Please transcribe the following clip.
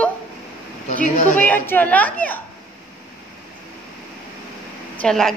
चिंकू भैया चला गया, चला।